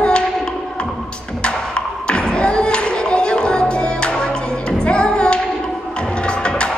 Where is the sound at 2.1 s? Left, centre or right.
Centre.